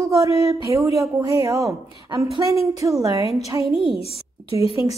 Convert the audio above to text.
한국어를 배우려고 해요. I'm planning to learn Chinese. Do you think